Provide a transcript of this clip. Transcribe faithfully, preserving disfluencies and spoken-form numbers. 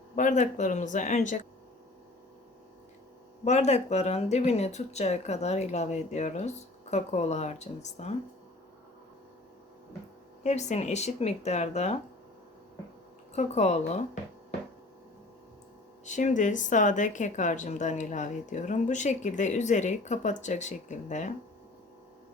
Bardaklarımıza önce bardakların dibini tutacağı kadar ilave ediyoruz kakaolu harcımızdan. Hepsini eşit miktarda kakaolu. Şimdi sade kek harcımdan ilave ediyorum. Bu şekilde üzeri kapatacak şekilde.